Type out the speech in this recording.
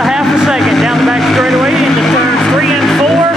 Half a second down the back straightaway into turns 3 and 4.